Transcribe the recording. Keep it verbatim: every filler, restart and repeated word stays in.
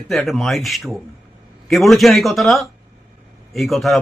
একটা মাইলস্টোন। কে বলেছেন এই কথাটা? এই কথাটা।